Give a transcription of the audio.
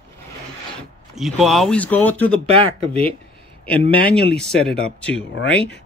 You can always go to the back of it and manually set it up too, all right?